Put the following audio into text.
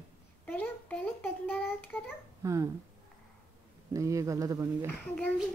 पहले पहले तंदुरुस्त करो। हाँ नहीं, ये गलत बन गया। जल्दी।